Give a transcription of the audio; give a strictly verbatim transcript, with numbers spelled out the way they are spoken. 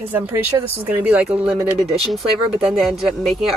Because I'm pretty sure this was gonna be like a limited edition flavor, but then they ended up making it